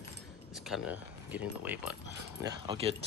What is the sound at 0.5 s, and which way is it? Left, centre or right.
Speech, centre.